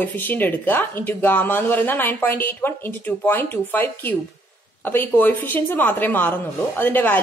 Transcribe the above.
Coefficient എടുക്കുക, into gamma എന്ന് പറയുന്ന 9.81 into 2.25 cube. അപ്പൊ ഈ കോഎഫിഷ്യൻസ് മാത്രമേ മാറുന്നുള്ളൂ, അതിന്റെ വാല്യൂ.